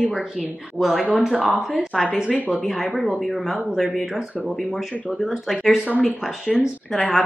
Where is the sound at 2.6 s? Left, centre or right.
Centre.